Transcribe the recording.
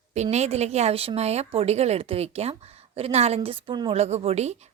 പിന്നെ ഇതിലേക്ക് ആവശ്യമായ പൊടികൾ എടുത്ത് വയ്ക്കാം. ഒരു 4-5 സ്പൂൺ മുളക് പൊടി,